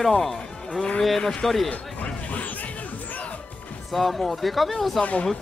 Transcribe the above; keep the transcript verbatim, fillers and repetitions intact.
ロン運営の一人。さあもうデカメロンさんも復